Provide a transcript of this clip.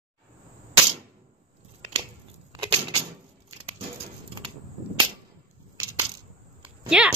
Yeah.